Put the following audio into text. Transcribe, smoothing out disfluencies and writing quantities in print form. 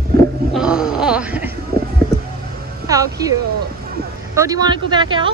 Oh, how cute. Oh, do you want to go back out?